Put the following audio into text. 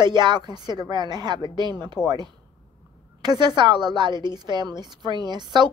So y'all can sit around and have a demon party. Because that's all a lot of these families, friends, so